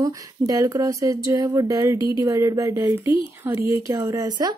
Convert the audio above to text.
Del cross H जो है वो del D divided by del T, और ये क्या हो रहा है ऐसा?